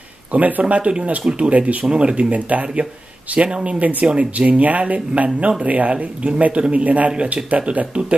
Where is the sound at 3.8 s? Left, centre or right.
Right.